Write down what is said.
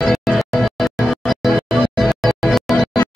(no speech)